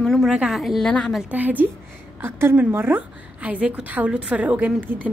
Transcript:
اعملوا مراجعه اللي أنا عملتها دي أكتر من مرة، عايزاكم تحاولوا تفرقوا جامد جدا.